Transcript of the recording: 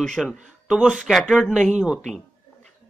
तो वो स्कैटर्ड नहीं होती।